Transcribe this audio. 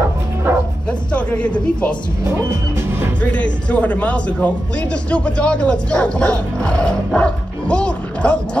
That's the dog I gave the meatballs to. 3 days and 200 miles ago. Leave the stupid dog and let's go. Come on. Move. Come, come.